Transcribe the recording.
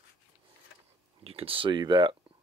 You can see that.